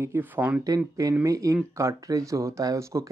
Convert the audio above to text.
कि fountain pen में ink cartridge जो होता है उसको।